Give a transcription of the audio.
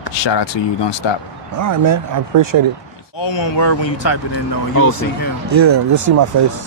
Shout out to you. Don't stop. All right, man. I appreciate it. All one word when you type it in, though, you'll see him. Yeah, you'll see my face.